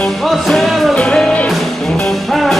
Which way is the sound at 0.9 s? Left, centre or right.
Centre.